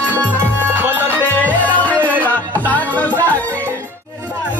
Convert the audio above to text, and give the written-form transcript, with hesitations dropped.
बोलो तेरा मेरा साथ साथी।